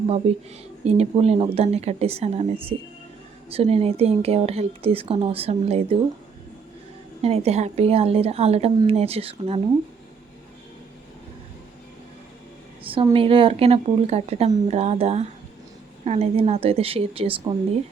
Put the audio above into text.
బాబు, ఇన్ని పూలు నేను ఒకదాన్నే కట్టేసాను అనేసి. సో నేనైతే ఇంకెవరు హెల్ప్ తీసుకొని అవసరం లేదు. నేనైతే హ్యాపీగా అల్లడం నేర్చేసుకున్నాను. సో మీరు ఎవరికైనా పూలు కట్టడం రాదా అనేది నాతో అయితే షేర్ చేసుకోండి.